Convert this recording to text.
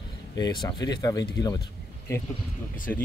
San Félix está a 20 kilómetros. Esto lo que sería.